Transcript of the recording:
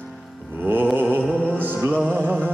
וואס.